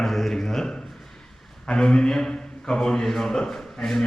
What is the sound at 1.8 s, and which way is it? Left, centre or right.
A man's voice, centre.